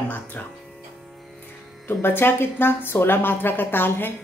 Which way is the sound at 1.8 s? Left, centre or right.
Left.